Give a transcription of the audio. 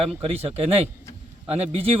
કરી શકે નહીં. અને બીજી